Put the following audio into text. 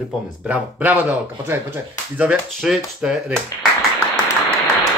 Pomysł, brawo, brawo dla Olka. Poczekaj, poczekaj. Widzowie, 3, 4.